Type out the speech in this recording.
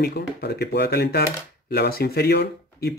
Para que pueda calentar la base inferior y